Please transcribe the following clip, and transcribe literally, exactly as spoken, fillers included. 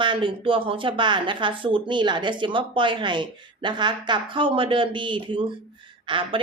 มาหนึ่งตัวของชาวบ้านนะคะ สูตรนี่ล่ะเดี๋ยวสิมาปล่อยให้นะคะ กลับเข้ามาเดินดีถึงอ่า